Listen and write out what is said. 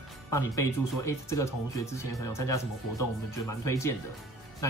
帮你备注说，哎，这个同学之前可能有参加什么活动，我们觉得蛮推荐的。那